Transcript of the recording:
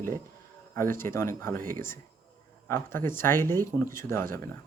আগের চাইতে অনেক ভালো হয়ে গেছে। আর তাকে চাইলেই কোনো কিছু দেওয়া যাবে না।